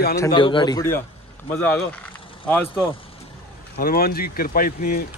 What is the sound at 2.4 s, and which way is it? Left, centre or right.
Speech, centre.